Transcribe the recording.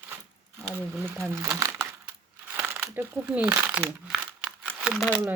আর এগুলো থাকবে। এটা খুব মিষ্টি, খুব ভালো লাগে।